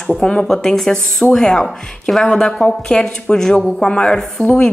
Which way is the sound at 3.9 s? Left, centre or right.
Left.